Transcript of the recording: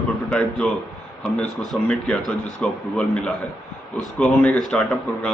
Prototype जो हमने इसको सबमिट किया था, जिसको अप्रूवल मिला है, उसको हम एक स्टार्टअप प्रोग्राम।